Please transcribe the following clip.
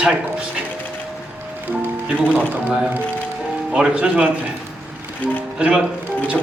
차이코프스키. 이 곡은 어떤가요? 어렵죠, 저한테. 하지만 무척.